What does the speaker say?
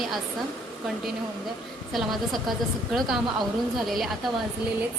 असं कंटिन्यू होऊन द्या. चला, माझं सकाळचं सगळं काम आवरून झालेलं आहे. आता वाजलेले.